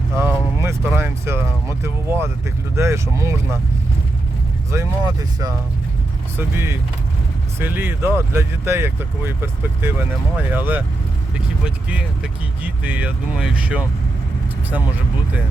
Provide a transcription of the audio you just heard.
А ми стараємося мотивувати тих людей, що можна займатися собі в селі. Да, для дітей як такої перспективи немає, але які батьки, такі діти, я думаю, що все може бути.